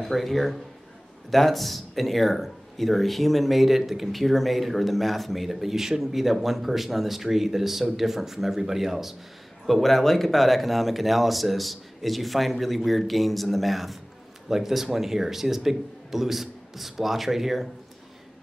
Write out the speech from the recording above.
Right here, that's an error. Either a human made it, the computer made it, or the math made it. But you shouldn't be that one person on the street that is so different from everybody else. But what I like about economic analysis is you find really weird games in the math, like this one here. See this big blue splotch right here?